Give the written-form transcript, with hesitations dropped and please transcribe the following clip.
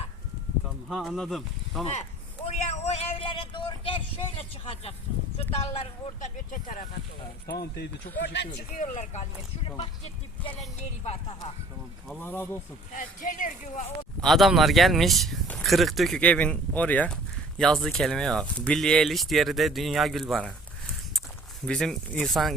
Tamam. Ha, anladım. Tamam. He, oraya o evlere doğru gel, şöyle çıkacaksın. Şu dalların oradan öte tarafa doğru. Ha, tamam teyze, çok Oradan teşekkür ederim. çıkıyorlar galiba. Şunu bak gidip gelen yeri var daha. Tamam. Allah razı olsun. He, tel örgü var. Adamlar gelmiş kırık dökük evin oraya yazdığı kelimeye bak. Billie Eilish, diğeri de Dünya Gül Bana. Bizim insan.